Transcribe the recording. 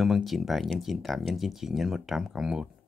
Bằng 97 nhân 98 nhân 99 nhân 100 cộng 1.